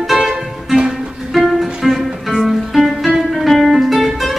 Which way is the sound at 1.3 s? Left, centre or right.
Centre.